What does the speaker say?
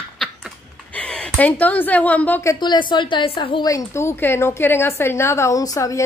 Entonces, Juan Bo, ¿qué tú le sueltas a esa juventud que no quieren hacer nada aún sabiendo?